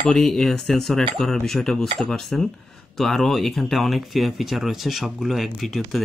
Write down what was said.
করি sensor add করার বিষয়টা বুঝতে পারছেন। তো আরও এখানটা অনেক ফিচার রয়েছে, সবগুলো এক ভিডিওতে।